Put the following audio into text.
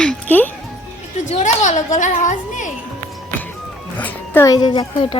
কি? একটু জোরে বলো, গলার আওয়াজ নেই। তো এই যে দেখো এটা।